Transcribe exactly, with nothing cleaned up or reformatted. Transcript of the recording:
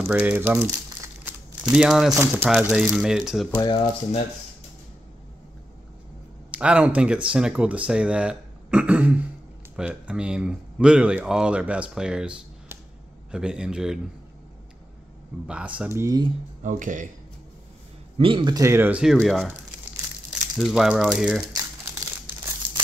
Braves. I'm, to be honest, I'm surprised they even made it to the playoffs, and that's, I don't think it's cynical to say that, but I mean, literally all their best players have been injured. Basabe. Okay. Meat and potatoes. Here we are. This is why we're all here.